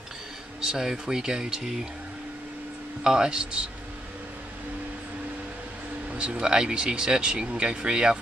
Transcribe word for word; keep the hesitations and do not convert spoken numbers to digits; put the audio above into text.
So if we go to artists, obviously we've got A B C search, you can go through the alphabet.